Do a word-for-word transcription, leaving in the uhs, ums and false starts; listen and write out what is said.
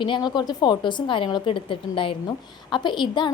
പിന്നെ ഞങ്ങൾ കുറച്ച് ഫോട്ടോസും കാര്യങ്ങളൊക്കെ എടുത്തിട്ടുണ്ടായിരുന്നു. അപ്പോൾ ഇതാണ്.